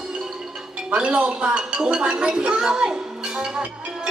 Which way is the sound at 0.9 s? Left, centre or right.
Right.